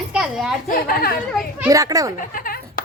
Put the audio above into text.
కాదు, యాడ్ చేయమని. మీరు అక్కడే ఉన్నారు.